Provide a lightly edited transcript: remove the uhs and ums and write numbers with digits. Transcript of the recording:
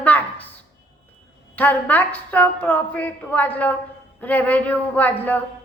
थर्मॅक्सचं profit वाढलं, revenue वाढलं.